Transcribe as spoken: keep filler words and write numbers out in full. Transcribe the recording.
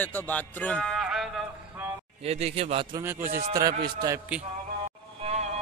तो बाथरूम, ये देखिए बाथरूम है कुछ इस तरह इस टाइप की।